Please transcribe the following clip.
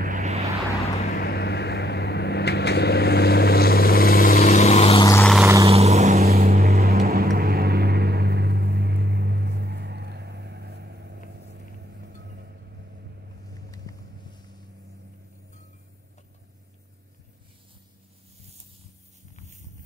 (no speech)